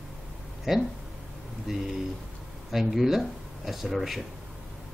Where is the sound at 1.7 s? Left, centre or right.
Centre.